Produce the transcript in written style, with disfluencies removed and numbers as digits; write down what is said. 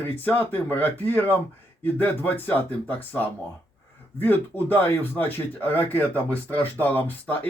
30-м, Рапірам і Д-20 так само. Від ударів, значить, ракетами страждала Мста.